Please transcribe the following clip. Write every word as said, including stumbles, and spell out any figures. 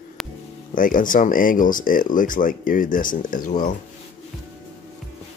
Like on some angles, it looks like iridescent as well.